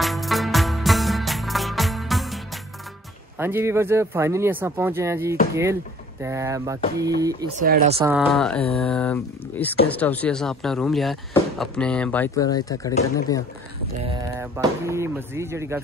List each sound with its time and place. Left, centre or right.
0.0 s music: centre
3.3 s speech: centre
7.4 s speech: right
8.0 s speech: centre
14.4 s speech: centre